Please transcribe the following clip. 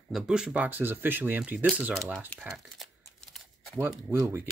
The booster box is officially empty. This is our last pack. What will we get?